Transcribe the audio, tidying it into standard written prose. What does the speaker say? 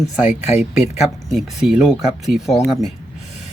ใส่ไข่เป็ดครับนี่4ลูกครับ4ฟองครับนี่